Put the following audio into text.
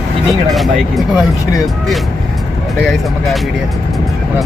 ഇനിയും കിടക്കണം ബൈക്കിൽ. ബൈക്കിൽ എത്തി. എന്റെ കൈസ്, നമുക്ക് ആ വീഡിയോ നമുക്ക്.